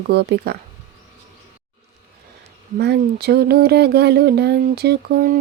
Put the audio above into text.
గోపిక. మంచు నురగలు నంచుకుంటూ.